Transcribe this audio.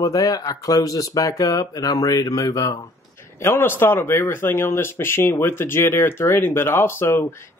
With that, I close this back up and I'm ready to move on. Elna's thought of everything on this machine with the jet air threading, but also